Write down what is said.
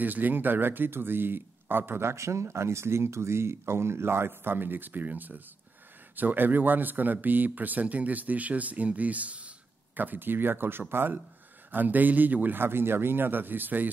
Is linked directly to the art production and is linked to the own life family experiences. So everyone is going to be presenting these dishes in this cafeteria called Chopal, and daily you will have in the arena that is